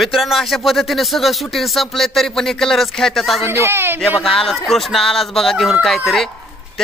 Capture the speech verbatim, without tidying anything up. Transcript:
मित्रांनो, अशा पद्धतीने सगळं शूटिंग संपलंय, तरी पण हे कलरच खेळतात अजून. हे बघा, आलाच कृष्ण, आलाच बघा घेऊन काहीतरी.